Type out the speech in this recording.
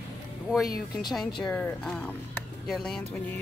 Where you can change your lens when you